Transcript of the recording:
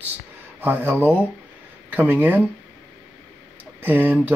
LO coming in, and